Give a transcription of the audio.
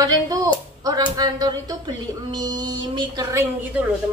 Kemarin tuh orang kantor itu beli mie kering gitu loh, teman.